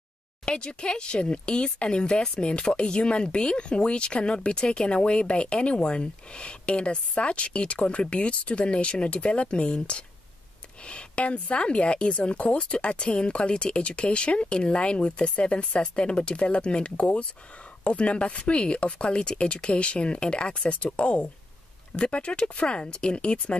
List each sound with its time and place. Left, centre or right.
0.5 s speech: left